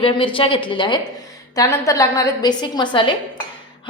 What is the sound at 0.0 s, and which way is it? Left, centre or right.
A woman's voice, left.